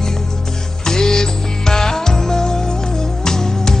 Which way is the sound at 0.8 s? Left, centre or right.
Left.